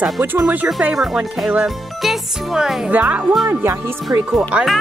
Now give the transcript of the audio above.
Which one was your favorite one, Caleb? This one. That one? Yeah, he's pretty cool.